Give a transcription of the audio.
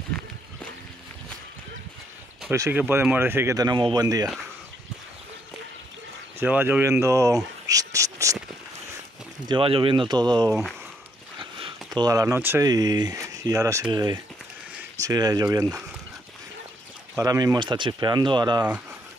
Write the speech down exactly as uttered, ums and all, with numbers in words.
Hoy sí que podemos decir que tenemos buen día. Lleva lloviendo, lleva lloviendo todo, toda la noche y, y ahora sigue, sigue lloviendo. Ahora mismo está chispeando, ahora.